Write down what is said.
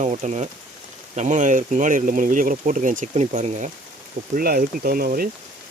ஓட்டணும். நம்ம இதுக்கு முன்னாடி 2-3 வீடியோ கூட போட்டிருக்கேன், செக் பண்ணி பாருங்கள். இப்போ ஃபுல்லாக இதுக்கும் தகுந்த மாதிரி.